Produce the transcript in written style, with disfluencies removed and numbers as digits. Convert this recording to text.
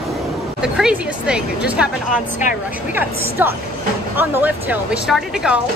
The craziest thing just happened on Skyrush. We got stuck on the lift hill. We started to go.